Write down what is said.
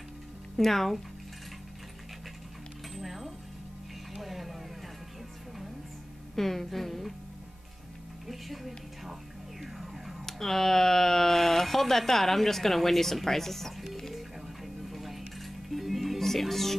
No. Well, we're alone without the kids for once. Mm-hmm. We should really talk. Hold that thought. I'm just gonna win you some prizes. Kids grow up and move away. See.